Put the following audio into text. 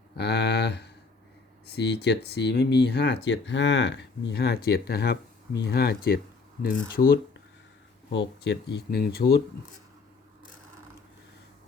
474ไม่มี575มี57นะครับมี57 1ชุด67อีก1ชุด